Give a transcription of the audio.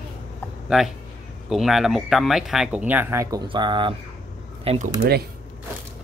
Đây, cuộn này là 100 m, hai cuộn nha, hai cuộn và thêm cuộn nữa đi.